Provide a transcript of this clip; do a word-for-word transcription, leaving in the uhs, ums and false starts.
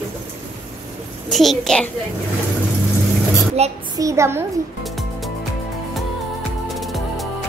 ठीक है, let's see the movie.